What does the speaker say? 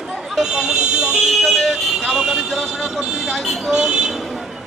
কর্মসূচির অংশ হিসেবে ঝালকাঠি জেলা শাখা কর্তৃক আয়োজিত।